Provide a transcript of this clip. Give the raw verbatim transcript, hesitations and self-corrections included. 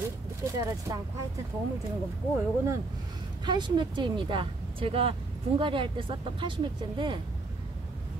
늦게 자라지도 않고 하여튼 도움을 주는 거고, 요거는 칼슘 액제입니다. 제가 분갈이 할 때 썼던 칼슘 액제인데.